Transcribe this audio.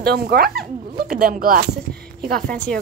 Look at them glasses. He got fancier.